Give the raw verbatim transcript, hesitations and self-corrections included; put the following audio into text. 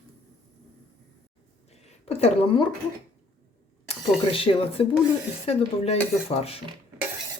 Потерла моркву, покришила цибулю і все додаю до фаршу.